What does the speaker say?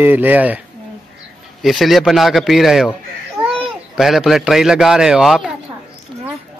ले आए, इसलिए बना के पी रहे हो। पहले पहले ट्राई लगा रहे हो आप।